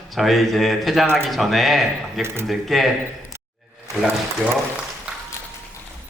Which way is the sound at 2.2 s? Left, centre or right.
Right.